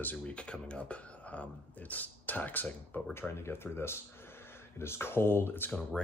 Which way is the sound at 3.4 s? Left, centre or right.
Left.